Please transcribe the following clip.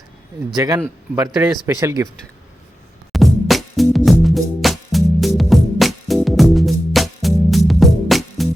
Jagan birthday special gift.